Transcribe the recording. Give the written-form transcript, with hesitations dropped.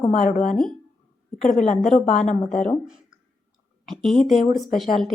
కుమారుడు అని ఇక్కడ వీళ్ళందరూ బాగా నమ్ముతారు. ఈ దేవుడు స్పెషాలిటీ.